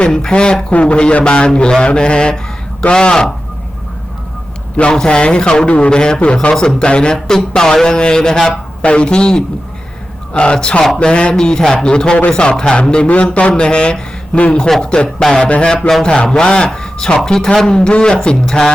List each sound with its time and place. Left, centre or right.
0.0 s a man's voice: centre
4.8 s a man's voice: centre
8.8 s a man's voice: left